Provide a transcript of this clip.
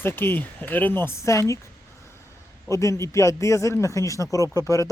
Такий Renault Scenic, 1,5 дизель, механічна коробка передач.